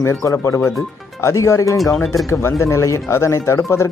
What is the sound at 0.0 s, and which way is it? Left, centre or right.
Speech, left.